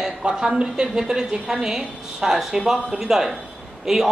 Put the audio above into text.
কথামৃতের ভেতরে যেখানে সেবক হৃদয় এই।